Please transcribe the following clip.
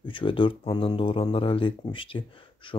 3 ve 4 bandında oranlar elde etmişti. Şu